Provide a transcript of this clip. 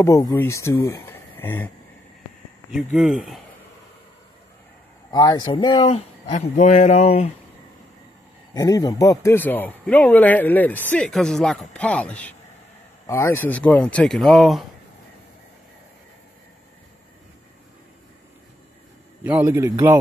Elbow grease to it and you're good. All right, so now I can go ahead on and even buff this off. You don't really have to let it sit because it's like a polish. All right, so let's go ahead and take it off. Y'all look at the gloss.